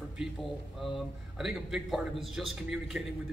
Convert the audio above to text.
People. I think a big part of it is just communicating with